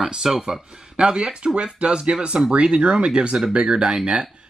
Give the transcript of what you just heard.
Sofa. Now the extra width does give it some breathing room. It gives it a bigger dinette.